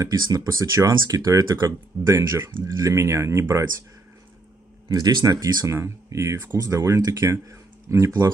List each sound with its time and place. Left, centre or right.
0.0 s speech: right
4.8 s speech: right
5.7 s speech: right